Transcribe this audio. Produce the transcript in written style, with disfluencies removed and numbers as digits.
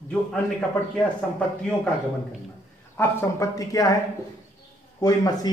जो अन्य कपट क्या, संपत्तियों का गबन करना। अब संपत्ति क्या है? कोई मशीन।